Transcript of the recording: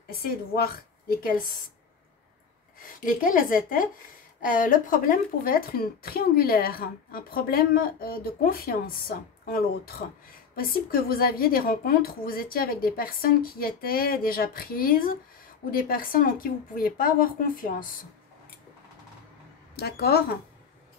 Essayez de voir lesquelles elles étaient. Le problème pouvait être une triangulaire, un problème de confiance en l'autre. Possible que vous aviez des rencontres où vous étiez avec des personnes qui étaient déjà prises ou des personnes en qui vous ne pouviez pas avoir confiance. D'accord?